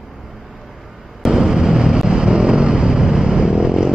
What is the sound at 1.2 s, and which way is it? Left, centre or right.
Vehicle, centre.